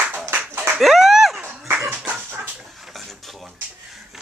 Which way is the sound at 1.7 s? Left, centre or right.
Right.